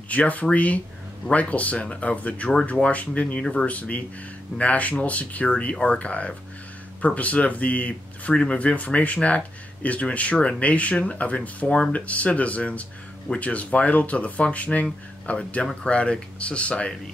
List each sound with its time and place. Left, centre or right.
0.1 s speech: left
11.6 s speech: centre
11.9 s speech: left